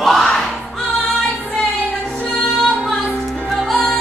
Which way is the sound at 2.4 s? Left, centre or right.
Centre.